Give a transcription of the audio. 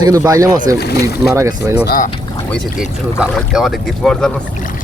কিন্তু বাইলাম আছে, মারা গেছে বাইলাম। হয়েছে, জাল হইতে অনেকদিন পর জাল।